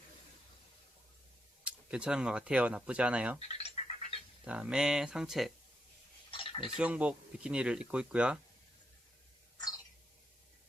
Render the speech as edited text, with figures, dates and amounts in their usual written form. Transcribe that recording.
괜찮은 것 같아요. 나쁘지 않아요. 그 다음에 상체, 네, 수영복 비키니를 입고 있고요.